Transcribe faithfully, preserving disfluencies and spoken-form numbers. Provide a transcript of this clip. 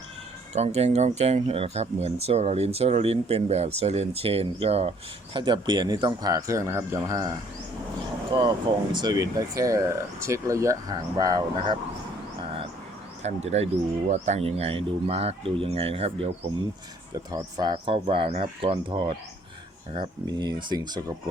กองแกงกองแกงนะครับ เหมือนโซ่เราลิ้นโซ่เราลิ้นเป็นแบบ silent chain ก็ถ้าจะเปลี่ยนนี่ต้องผ่าเครื่องนะครับยามาฮ่า ก็คง service ได้แค่เช็คระยะห่างวาล์วนะครับ ท่านจะได้ดูว่าตั้งยังไงดู mark ดูยังไงนะครับ เดี๋ยวผมจะถอดฝาครอบวาล์วนะครับก่อนถอด นะครับ มีสิ่งสกปรก